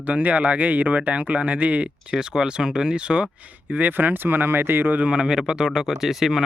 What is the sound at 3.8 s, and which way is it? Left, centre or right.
Speech, right.